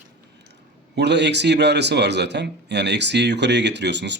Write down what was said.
Burada eksi ibaresi var zaten. Yani eksiyi yukarıya getiriyorsunuz.